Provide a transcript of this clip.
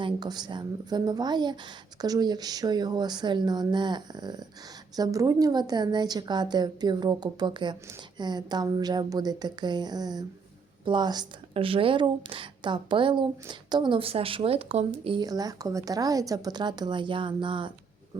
Все вимиває. Скажу, якщо його сильно не забруднювати, не чекати півроку, поки там вже буде такий пласт жиру та пилу, то воно все швидко і легко витирається. Потратила я на